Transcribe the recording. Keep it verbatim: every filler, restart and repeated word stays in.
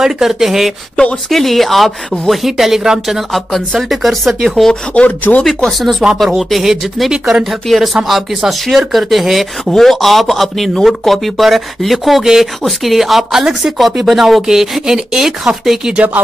करते हैं तो उसके लिए आप वही टेलीग्राम चैनल आप कंसल्ट कर सकते हो और जो भी क्वेश्चंस वहां पर होते हैं, जितने भी करंट अफेयर्स हम आपके साथ शेयर करते हैं, वो आप अपनी नोट कॉपी पर लिखोगे। उसके लिए आप अलग से कॉपी बनाओगे। इन एक हफ्ते की जब।